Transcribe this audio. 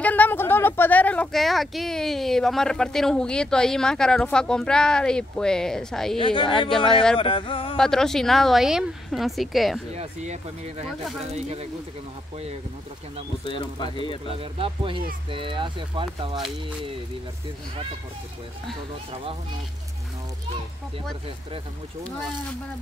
Aquí andamos con todos los poderes, lo que es aquí. Vamos a repartir un juguito ahí, Máscara lo fue a comprar y pues ahí alguien lo ha de haber patrocinado ahí, así que... Sí, así es, pues miren, la gente, esperando ahí que les guste, que nos apoye, que nosotros aquí andamos un rato, porque la verdad pues hace falta va ahí divertirse un rato, porque pues solo trabajo no pues siempre se estresa mucho uno.